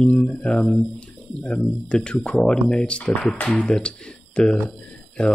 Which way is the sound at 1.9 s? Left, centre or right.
Centre.